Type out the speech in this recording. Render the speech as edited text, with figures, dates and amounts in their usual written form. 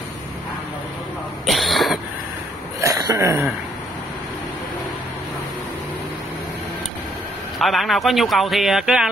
Rồi bạn nào có nhu cầu thì cứ.